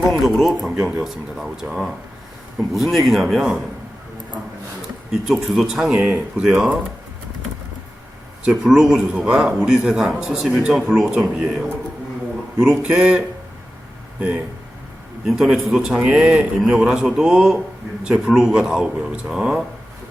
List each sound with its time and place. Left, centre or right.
0.1 s speech: centre
5.1 s speech: centre
8.6 s speech: centre
12.8 s speech: centre
15.2 s speech: centre